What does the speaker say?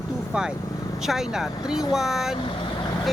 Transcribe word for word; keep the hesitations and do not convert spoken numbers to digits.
two five. China three one.